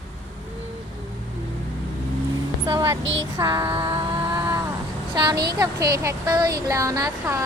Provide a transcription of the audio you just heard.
สวัสดีค่ะ เช้านี้กับ K Tractor อีกแล้วนะคะ